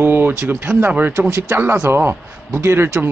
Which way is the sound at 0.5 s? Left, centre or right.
Right.